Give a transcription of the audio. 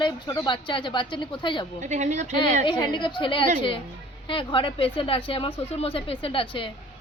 ছোট বাচ্চা আছে, বাচ্চা নিয়ে কোথায় যাবো? হ্যাঁ, এই হ্যান্ডিক্যাপ ছেলে আছে, হ্যাঁ, ঘরে পেশেন্ট আছে, আমার শ্বশুর মশাই পেশেন্ট আছে।